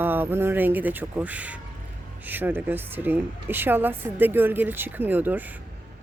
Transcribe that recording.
Aa, bunun rengi de çok hoş. Şöyle göstereyim. İnşallah sizde gölgeli çıkmıyordur.